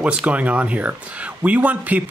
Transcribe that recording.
What's going on here? We want people.